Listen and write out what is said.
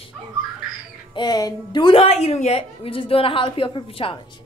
And do not eat them yet. We're just doing a jalapeno pepper challenge.